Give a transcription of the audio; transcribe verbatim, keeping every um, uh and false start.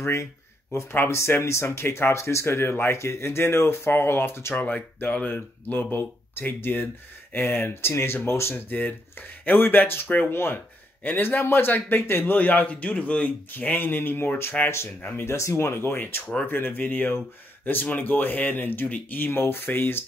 Three with probably seventy some K cops just because they like it. And then it'll fall off the chart like the other Lil Boat tape did and Teenage Emotions did. And we'll be back to square one. And there's not much I think that Lil Yachty could do to really gain any more traction. I mean, does he want to go ahead and twerk in the video? Does he want to go ahead and do the emo face?